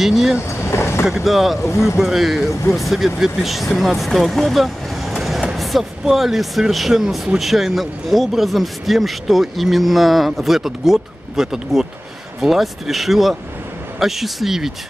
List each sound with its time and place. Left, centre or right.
0.0 s speech: centre
0.5 s vehicle: left
1.0 s speech: centre